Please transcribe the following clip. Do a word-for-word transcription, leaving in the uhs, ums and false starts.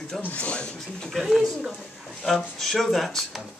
Done right. We seem to get this. I even got it right. Um, show that.